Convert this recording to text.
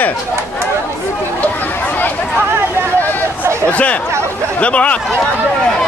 Ô Zé! Zé Borracha!